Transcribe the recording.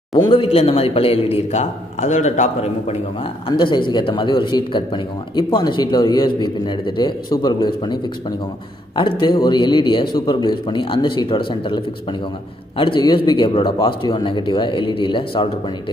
உங்கள் வீட்டில் இந்த மாதிரி பழைய எல்இடி இருக்கா? அதோட டாப்பை ரிமூவ் பண்ணிக்கோங்க. அந்த சைஸுக்கு ஏற்ற மாதிரி ஒரு ஷீட் கட் பண்ணிக்கோங்க. இப்போ அந்த ஷீட்டில் ஒரு யூஎஸ்பி பின் எடுத்துகிட்டு super glue use பண்ணி ஃபிக்ஸ் பண்ணிக்கோங்க. அடுத்து ஒரு எல்இடியை super glue use பண்ணி அந்த ஷீட்டோட சென்டரில் ஃபிக்ஸ் பண்ணிக்கோங்க. அடுத்து யூஎஸ்பி கேபிளோட பாசிட்டிவ் அண்ட் நெகட்டிவாக எல்இடியில் சால்டர் பண்ணிவிட்டு.